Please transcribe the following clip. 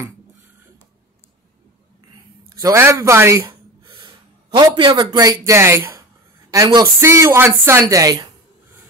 So everybody, hope you have a great day, and we'll see you on Sunday.